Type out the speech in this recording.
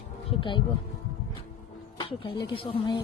শুকাইব, শুকাইলে কিছু সময়।